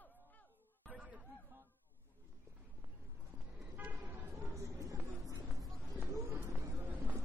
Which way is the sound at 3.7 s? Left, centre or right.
Right.